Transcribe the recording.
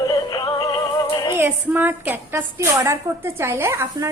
এই smart ক্যাকটাসটি order করতে চাইলে আপনার